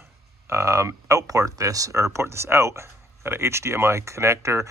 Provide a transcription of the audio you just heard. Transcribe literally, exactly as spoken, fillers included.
Um, outport this, or port this out. Got an H D M I connector.